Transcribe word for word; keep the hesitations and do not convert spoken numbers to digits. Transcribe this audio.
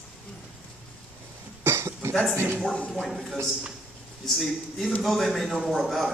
But that's the important point because, you see, even though they may know more about it,